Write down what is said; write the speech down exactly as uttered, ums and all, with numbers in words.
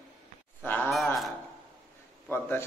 Sir, Padma.